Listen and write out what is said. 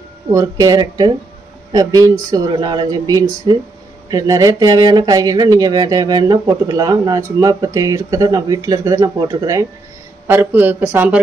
ஒரு carrot, beans ஒரு 4-5 beans, நிறைய தேவையான காய்கறிகளை நீங்கள் வேணுன்னா போட்டுக்கலாம். நான் சும்மா இப்போ இருக்கிறத நான் வீட்டில் இருக்கிறத நான் போட்டிருக்கிறேன். பருப்பு இப்போ சாம்பார்.